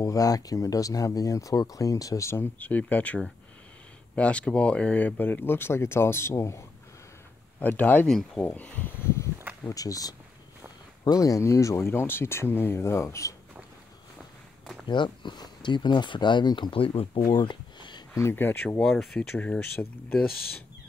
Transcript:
Vacuum. It doesn't have the in-floor clean system, so you've got your basketball area, but it looks like it's also a diving pool, which is really unusual. You don't see too many of those. Yep, deep enough for diving, complete with board, and you've got your water feature here. So this